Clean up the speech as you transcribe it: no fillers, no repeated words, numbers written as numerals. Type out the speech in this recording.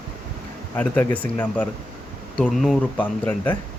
അടുത്ത guessing number 9012.